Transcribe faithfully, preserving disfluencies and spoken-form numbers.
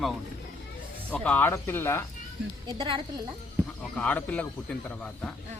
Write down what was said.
బాగుంది. ఒక ఆడపిల్ల ఇద్దరు ఆడపిల్లల? ఒక ఆడపిల్లకు పుట్టిన తర్వాత.